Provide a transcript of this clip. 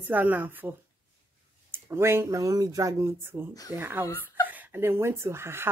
2004, when my mommy dragged me to their house and then went to her house.